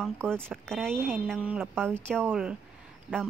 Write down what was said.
ងគល់ស្លឹកគ្រៃហើយនិងល្ពៅចូល។